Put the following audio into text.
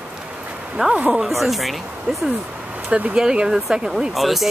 No, this is training. This is the beginning of the second week. Oh, so day